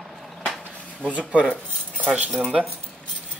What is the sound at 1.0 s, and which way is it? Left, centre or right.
Speech, right.